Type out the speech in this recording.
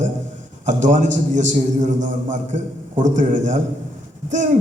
അധ്വാനിച്ച് PSC എഴുതി വരുന്നവന്മാർക്ക് കൊടുത്തു കഴിഞ്ഞാൽ they will.